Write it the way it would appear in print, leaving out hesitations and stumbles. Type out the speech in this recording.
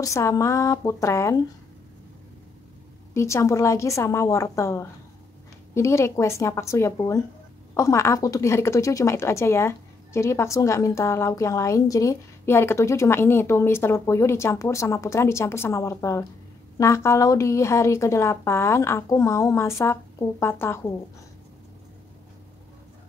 Sama putren, dicampur lagi sama wortel. Ini requestnya Paksu ya Bun. Oh maaf, untuk di hari ketujuh cuma itu aja ya. Jadi Paksu nggak minta lauk yang lain. Jadi di hari ketujuh cuma ini, tumis telur puyuh dicampur sama putren, dicampur sama wortel. Nah kalau di hari ke-8 aku mau masak kupat tahu.